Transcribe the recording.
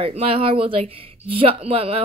My heart was like, my